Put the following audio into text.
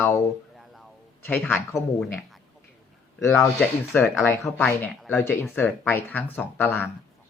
ใช้ฐานข้อมูลเนี่ย เราจะ insert อะไรเข้าไปเนี่ย เราจะ insert ไปทั้ง 2 ตาราง